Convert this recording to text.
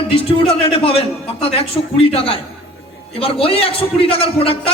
Distributor রেটে পাবেন, অর্থাৎ 120 টাকায়। এবার ওই 120 টাকার প্রোডাক্টটা।